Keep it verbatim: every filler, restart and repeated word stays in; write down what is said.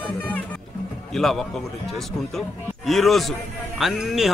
జరుగుతుంది. ఇలా ఒక్కొక్కటి చేసుకుంటూ ఈరోజు అన్ని.